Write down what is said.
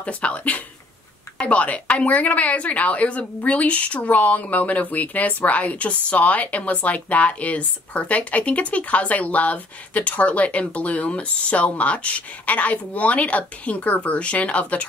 This palette. I bought it. I'm wearing it on my eyes right now. It was a really strong moment of weakness where I just saw it and was like, that is perfect. I think it's because I love the Tartelette in Bloom so much, and I've wanted a pinker version of the